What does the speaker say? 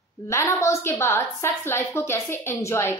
Menopause के बाद sex life को कैसे एंजॉय।